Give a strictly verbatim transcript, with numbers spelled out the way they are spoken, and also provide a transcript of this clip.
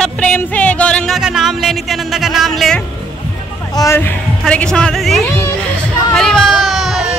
सब प्रेम से गौरंगा का नाम ले, नित्यानंदा का नाम ले। और हरे कृष्ण माता जी, हरि।